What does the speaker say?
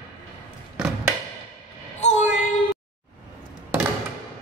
Ui.